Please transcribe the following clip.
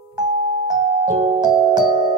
(no speech)